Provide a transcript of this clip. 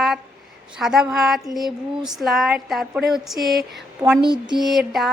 সাদা ভাত, লেবু স্যালাড, তারপরে হচ্ছে পনির দিয়ে ডাল।